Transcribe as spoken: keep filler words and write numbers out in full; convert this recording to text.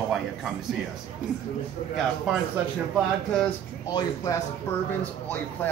Why you come to see us. Got a fine selection of vodkas, all your classic bourbons, all your classic.